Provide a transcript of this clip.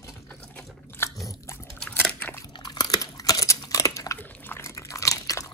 (no speech)